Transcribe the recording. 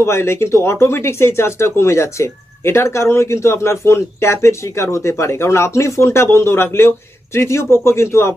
মোবাইলে কিন্তু অটোমেটিক সেই চার্জটা কমে যাচ্ছে। এটার কারণে কিন্তু আপনার ফোন ট্যাপের শিকার হতে পারে, কারণ আপনি ফোনটা বন্ধ রাখলেও তৃতীয় পক্ষ কিন্তু।